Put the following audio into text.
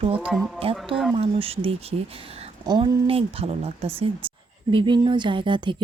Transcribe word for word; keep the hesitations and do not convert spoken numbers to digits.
প্রথম এত মানুষ দেখে অনেক ভালো লাগতাছে। বিভিন্ন জায়গা থেকে।